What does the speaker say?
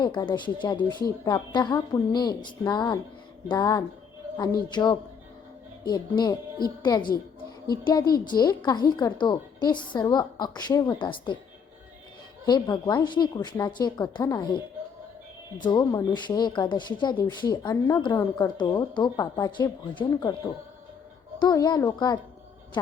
एकादशीच्या दिवशी प्राप्तः पुण्ये स्नान, दान आणि जप, यज्ञ इत्यादी इत्यादी जे काही करतो ते सर्व अक्षय होत असते. हे भगवान श्रीकृष्णाचे कथन आहे. जो मनुष्य एकादशीच्या दिवशी अन्न ग्रहण करतो तो पापाचे भोजन करतो. तो या लोकात.